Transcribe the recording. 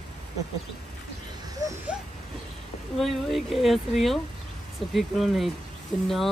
वही वही के हंस रही हूँ। सो फिक्रो नहीं इतना।